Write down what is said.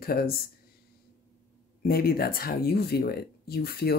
Because maybe that's how you view it. You feel